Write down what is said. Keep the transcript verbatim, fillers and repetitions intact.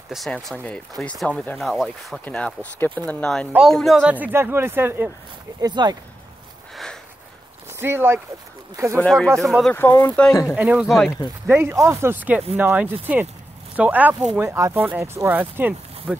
The Samsung eight. Please tell me they're not like fucking Apple. Skipping the nine, making the Oh no, that's ten. exactly what it said. It, it's like, see, like, because it was talking about some other phone thing, and it was like, they also skipped nine to ten. So Apple went iPhone X or S ten, but